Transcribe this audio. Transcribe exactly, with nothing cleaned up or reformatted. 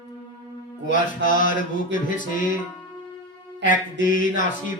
কুয়াশার বুক ভেসে একদিন আসিব।